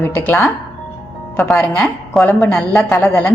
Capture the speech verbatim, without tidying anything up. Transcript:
விட்டுக்கலாம். இப்போ பாருங்கள், குழம்பு நல்லா தலை தலன்னு.